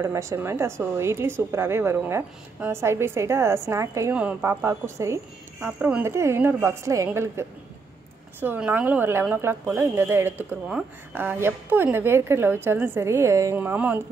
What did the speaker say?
Measurement. So idli சூப்பராகவே வருங்க. Side by சைடாக ஸ்நாக்கையும் பாப்பாவுக்கும் சரி, அப்புறம் வந்துட்டு இன்னொரு பாக்ஸில் எங்களுக்கு. ஸோ நாங்களும் ஒரு 11 o'clock போல் இந்த இதை எடுத்துக்கிடுவோம். எப்போ இந்த வேர்க்கடலை வச்சாலும் சரி, எங்கள் மாமா வந்து.